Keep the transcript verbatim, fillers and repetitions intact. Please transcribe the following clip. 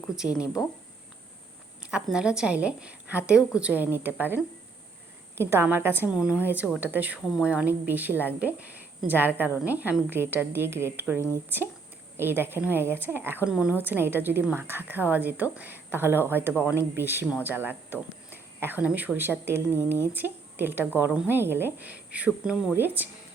কুচিয়ে নেব। আপনারা চাইলে হাতেও কুচিয়ে নিতে পারেন, কিন্তু আমার কাছে মনে হয়েছে ওটাতে সময় অনেক বেশি লাগবে, যার কারণে আমি গ্রেটার দিয়ে গ্রেট করে নিচ্ছি। এই দেখেন হয়ে গেছে। এখন মনে হচ্ছে না এটা যদি মাখা খাওয়া যেত তাহলে হয়তো বা অনেক বেশি মজা লাগতো। এখন আমি সরিষার তেল নিয়ে নিয়েছি। তেলটা গরম হয়ে গেলে শুকনো মরিচ।